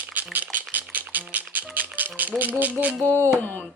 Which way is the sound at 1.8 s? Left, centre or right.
Right.